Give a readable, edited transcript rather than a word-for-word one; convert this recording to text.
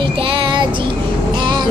Daddy.